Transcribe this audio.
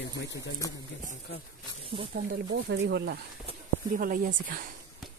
Botando el bofe, dijo la Jessica.